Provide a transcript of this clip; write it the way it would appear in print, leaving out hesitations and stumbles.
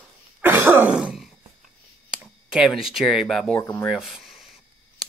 Cavendish Cherry by Borkum Riff.